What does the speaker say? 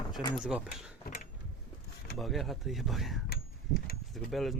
Що не зробиш? Барига то є барига. Зробили з